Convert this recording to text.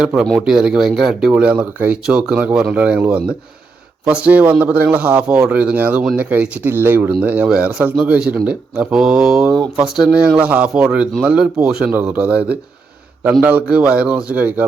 Promote ചെയ്ത് അല്ലെങ്കിൽ ഭയങ്കര അടിപൊളിയാന്നൊക്കെ കഴിച്ചു നോക്കുന്നൊക്കെ പറഞ്ഞിട്ടാണ് ഞങ്ങൾ വന്ന്. ഫസ്റ്റ് വന്നപ്പോൾ ഞങ്ങൾ ഹാഫ് ഓർഡർ ചെയ്തു. ഞാനത് മുന്നേ കഴിച്ചിട്ടില്ല ഇവിടുന്ന്, ഞാൻ വേറെ സ്ഥലത്തു നിന്നൊക്കെ കഴിച്ചിട്ടുണ്ട്. അപ്പോൾ ഫസ്റ്റ് തന്നെ ഞങ്ങൾ ഹാഫ് ഓർഡർ ചെയ്തു. നല്ലൊരു പോർഷൻ ഉണ്ടായിരുന്നു കേട്ടോ. അതായത് രണ്ടാൾക്ക് വയറ് നിറച്ച് കഴിക്കാൻ.